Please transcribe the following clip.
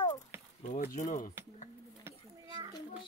بابا جونم.